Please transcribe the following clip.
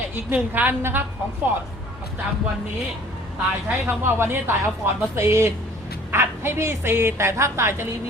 อีกหนึ่งคันนะครับของฟอร์ดประจำวันนี้ต่ายใช้คำว่าวันนี้ต่ายเอาฟอร์ดมาสี่ อัดให้พี่สี่แต่ถ้าต่ายจะรีวิว